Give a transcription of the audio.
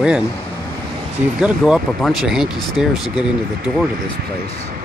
In. So you've got to go up a bunch of hanky stairs to get into the door to this place.